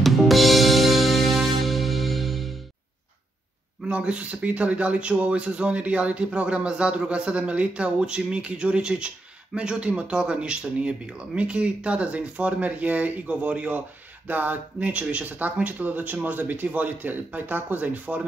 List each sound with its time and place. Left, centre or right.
0.0 s music: centre
3.8 s speech: right